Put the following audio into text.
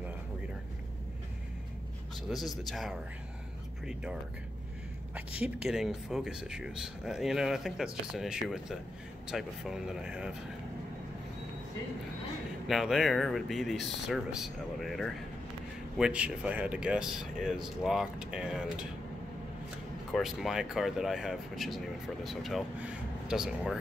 The reader. So this is the tower. It's pretty dark. I keep getting focus issues. You know, I think that's just an issue with the type of phone that I have. Now there would be the service elevator, which, if I had to guess, is locked, and of course my card that I have, which isn't even for this hotel, doesn't work.